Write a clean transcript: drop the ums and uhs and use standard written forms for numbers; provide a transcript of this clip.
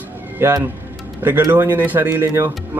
Yan. Regaluhan nyo na yung sarili nyo.